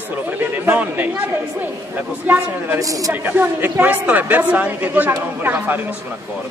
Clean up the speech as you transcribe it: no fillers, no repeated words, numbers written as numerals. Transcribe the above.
Lo prevede non i 5 Stelle, la Costituzione della Repubblica, e questo è Bersani che dice che non voleva fare nessun accordo.